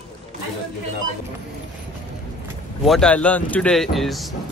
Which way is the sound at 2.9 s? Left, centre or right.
Centre.